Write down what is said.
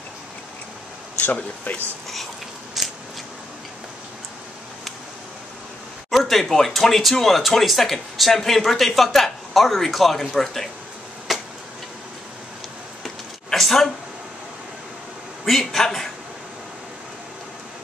Shove it in your face. Birthday boy, 22 on the 22nd. Champagne birthday, fuck that. Artery clogging birthday. Next time, we eat Batman.